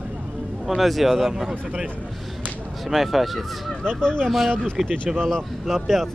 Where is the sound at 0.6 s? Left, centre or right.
Centre.